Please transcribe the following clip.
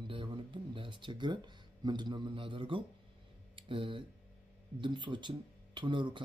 እንዳይሆንብን፣ እንዳያስቸግረን ምንድን ነው የምናደርገው? ድምፆችን tuner ኡ።